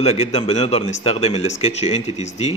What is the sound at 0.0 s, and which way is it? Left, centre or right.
A man's voice, left.